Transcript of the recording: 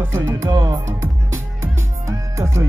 Just so you know. Just so